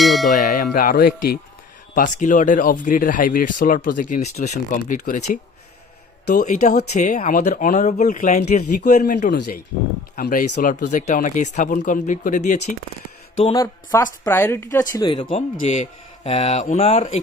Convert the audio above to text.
ও দয়ায় আমরা আরও একটি 5 কিলোওয়াটের of গ্রিডের hybrid solar project installation complete করেছি। তো এটা হচ্ছে আমাদের অনারেবল ক্লায়েন্টের রিকোয়ারমেন্ট অনুযায়ী আমরা এই সোলার প্রজেক্টটা ওনাকে স্থাপন কমপ্লিট করে দিয়েছি। তো ওনার ফার্স্ট প্রায়োরিটিটা ছিল এরকম যে ওনার।